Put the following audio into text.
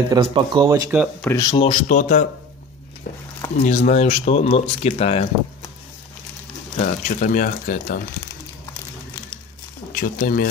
Распаковочка. Пришло что-то. Не знаю что, но с Китая. Так, что-то мягкое там. Что-то мягкое.